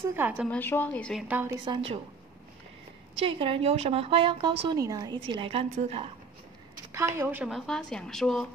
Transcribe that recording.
字卡怎么说？给选到第三组，这个人有什么话要告诉你呢？一起来看字卡，他有什么话想说？